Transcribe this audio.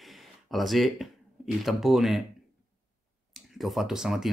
Allora, se il tampone che ho fatto stamattina